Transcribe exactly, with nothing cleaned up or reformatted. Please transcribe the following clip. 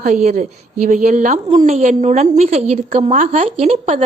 இரு. இவையெல்லாம் உன்னை என்னுடன் மிக இறுக்கமாக இணைப்பதற்காக.